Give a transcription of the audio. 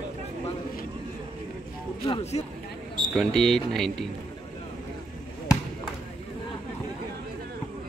28-19.